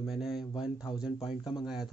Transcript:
मैंने 1000 पॉइंट का मंगाया था।